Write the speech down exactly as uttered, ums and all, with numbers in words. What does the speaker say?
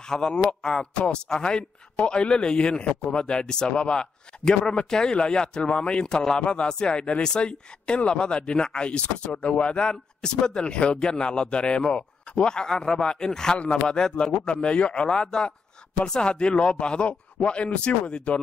Hadallo aan toos ahayn oo ay la leeyihiin xukuumadda Addis Ababa. Gabre Mikael ayaa tilmaamay in tallaabadaasi ay dhalisay in labada dhinac ay isku soo dhowaadaan, isbeddel xoogganna la dareemo. Waxa aan rabaa in xal nabadeed lagu dhammeeyo colaadda, balse haddii loo baahdo waa aynu sii wadi doonnaa.